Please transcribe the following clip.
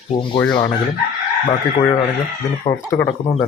പൂങ്കോഴികളാണെങ്കിലും ബാക്കി കോഴികളാണെങ്കിലും ഇതിന് പുറത്ത് കിടക്കുന്നതുകൊണ്ട്.